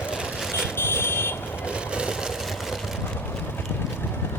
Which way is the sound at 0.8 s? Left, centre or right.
Left.